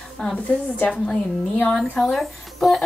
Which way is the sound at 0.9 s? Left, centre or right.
Centre.